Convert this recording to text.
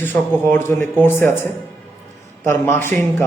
বিশেষজ্ঞ হওয়ার জন্য কোর্সে আছে, তার মাসে ইনকাম।